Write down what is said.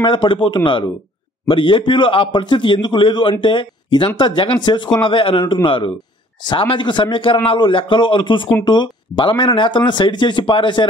మీద పడిపోతున్నారు. మరి ఏపీలో ఆ పరిస్థితి ఎందుకు లేదు అంటే ఇదంతా జగన్ చేసుకున్నదే అని అంటున్నారు. సామాజిక సమీకరణాలు లెక్కలు అని చూసుకుంటూ బలమైన నేతలను సైడ్ చేసి పారేశారు.